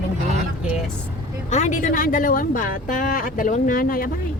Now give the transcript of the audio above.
Yes. Ah, dito na ang dalawang bata at dalawang nanay. Abay.